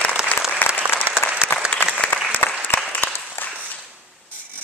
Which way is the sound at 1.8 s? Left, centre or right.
Left.